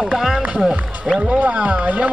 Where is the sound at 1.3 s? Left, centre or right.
Right.